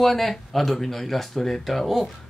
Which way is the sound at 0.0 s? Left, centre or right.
Centre.